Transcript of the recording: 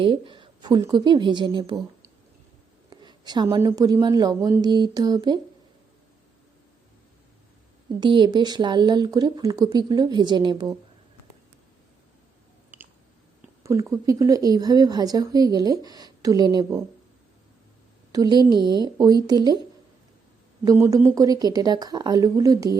ফুলকপি ভেজে নেব। সামান্য পরিমাণ লবণ দিয়ে দিতে হবে। দিয়ে বেশ লাল লাল করে ফুলকপিগুলো ভেজে নেব। ফুলকপিগুলো এইভাবে ভাজা হয়ে গেলে তুলে নেব। তুলে নিয়ে ওই তেলে ডুমু ডুমু করে কেটে রাখা আলুগুলো দিয়ে।